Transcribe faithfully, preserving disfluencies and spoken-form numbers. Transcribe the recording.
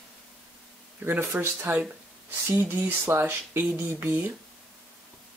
You're gonna first type C D slash A D B.